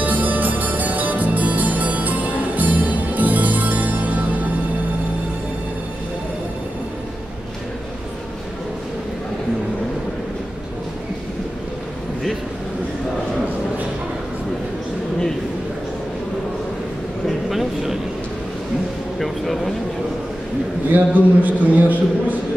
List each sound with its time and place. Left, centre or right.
0.0 s music: right
17.5 s vehicle: centre
19.1 s vehicle: centre
20.9 s a sound: right